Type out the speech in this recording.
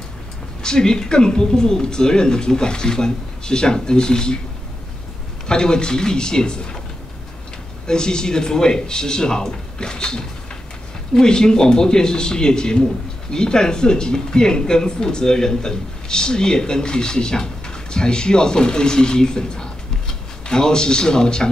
至于更不负责任的主管机关是像 NCC，他就会极力卸责。NCC 的主委石世豪表示，卫星广播电视事业节目一旦涉及变更负责人等事业登记事项，才需要送 NCC 审查。然后石世豪强。